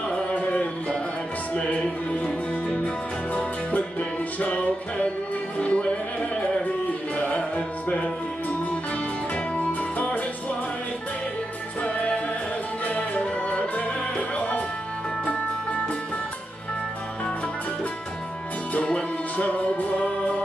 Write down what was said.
Him backs me, when they shall ken where he has been, or his wife banes when they are there. The wind shall blow.